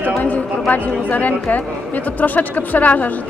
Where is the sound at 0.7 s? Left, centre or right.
Left.